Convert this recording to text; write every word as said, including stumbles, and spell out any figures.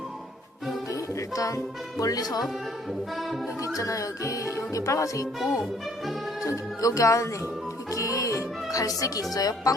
여기 일단 멀리서 여기 있잖아요. 여기 여기 빨간색 있고 저기 여기 안에 여기 갈색이 있어요. 빵.